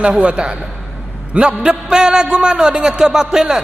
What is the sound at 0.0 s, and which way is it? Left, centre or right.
A man's voice, right.